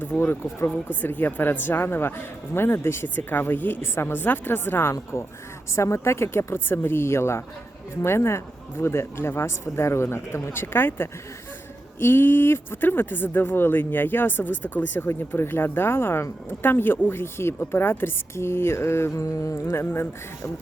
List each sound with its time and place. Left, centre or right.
0.2 s a woman's voice: left
0.9 s a woman's voice: left
19.1 s music: left
19.7 s a woman's voice: left